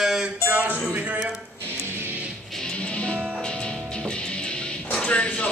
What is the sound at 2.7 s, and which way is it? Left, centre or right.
Music, left.